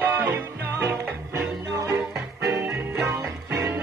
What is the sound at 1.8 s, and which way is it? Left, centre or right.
Music, centre.